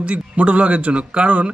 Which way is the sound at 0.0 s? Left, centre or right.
Right.